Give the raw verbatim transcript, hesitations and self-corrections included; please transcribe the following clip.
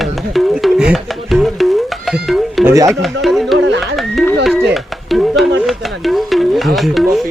ಅದು ಯಾಕೆ? ನೋಡಲ್ಲ, ಈಗಲೂ ಅಷ್ಟೇ ಯುದ್ಧ ಮಾಡ್ತೈತೆ.